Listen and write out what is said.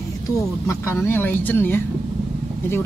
Itu makanannya legend ya. Jadi.